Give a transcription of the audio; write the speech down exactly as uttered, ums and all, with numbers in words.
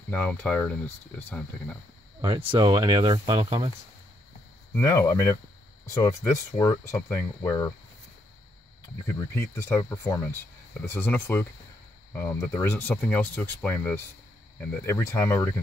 Now I'm tired and it's, it's time to take a nap. All right, so any other final comments? No, I mean, if so, if this were something where you could repeat this type of performance, that this isn't a fluke, um, that there isn't something else to explain this, and that every time I were to